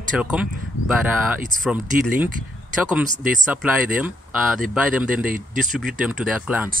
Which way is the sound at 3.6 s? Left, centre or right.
Centre.